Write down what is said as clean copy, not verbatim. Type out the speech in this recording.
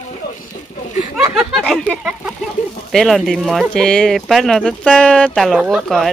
Bé lần thì mò chế bắt nó tơ tơ ta lỗ có.